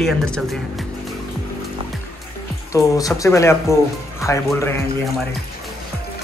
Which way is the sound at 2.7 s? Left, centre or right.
Centre.